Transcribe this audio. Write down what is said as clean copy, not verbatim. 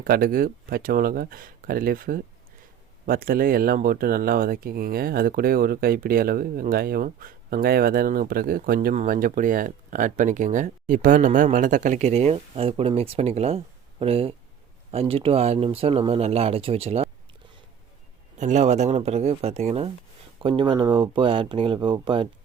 கடுகு, பச்சை மிளகா, கறிலீஃபு, வத்தல் எல்லாம் போட்டு நல்லா வதக்கிக்கிங்க. அது கூட ஒரு கைப்பிடி அளவு வெங்காயம் வதங்கின பிறகு கொஞ்சம் மஞ்சள் பொடி ஆட் பண்ணிக்கோங்க. இப்போ நம்ம மணத்தக்காளி கீரையும் அது கூட மிக்ஸ் பண்ணிக்கலாம். ஒரு 5 to 6 நிமிஷம் நம்ம நல்லா அடைச்சி வச்சிடலாம். நல்லா வதங்கின பிறகு பார்த்திங்கன்னா கொஞ்சமாக நம்ம உப்பு ஆட் பண்ணிக்கலாம். இப்போ உப்பு ஆட்